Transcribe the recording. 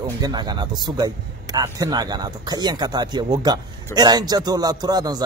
Onggennaagaa naatoo, sugay qaattennaagaa naatoo, ka'iyan kataatiya wogga eranchchatoo laa turaadan.